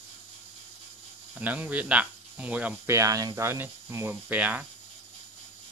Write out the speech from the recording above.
អាហ្នឹងវាដាក់1អំពែអញ្ចឹងទៅនេះ1អំពែ។